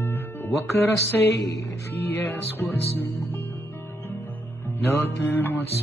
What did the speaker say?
What could I say if he asked what's new? Nothing whatsoever.